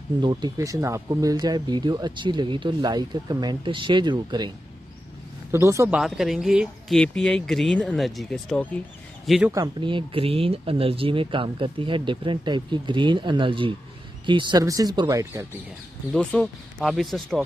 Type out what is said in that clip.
Notification आपको मिल जाए। Video अच्छी लगी तो like, comment, share जरूर करें। तो दोस्तों बात करेंगे KPI green energy के स्टॉक की। ये जो कंपनी है ग्रीन एनर्जी में काम करती है, डिफरेंट टाइप की ग्रीन एनर्जी की सर्विसेज प्रोवाइड करती है। दोस्तों आप इस स्टॉक